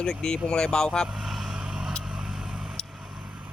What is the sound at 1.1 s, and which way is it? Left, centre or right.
Vehicle, centre.